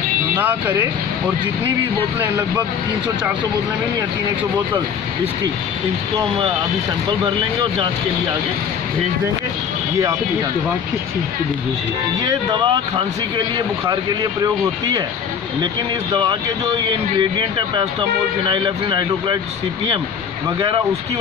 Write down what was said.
ना करे। और जितनी भी बोतलें, लगभग 300-400 बोतलें मिली हैं, 300 बोतल इसकी, इसको हम अभी सैंपल भर लेंगे और जांच के लिए आगे भेज देंगे। ये आपकी दवा किस चीज़ के लिए यूज होती है? ये दवा खांसी के लिए, बुखार के लिए प्रयोग होती है, लेकिन इस दवा के जो ये इंग्रेडिएंट है paracetamol, phenylephrine hydrochloride, CPM वगैरह, उसकी।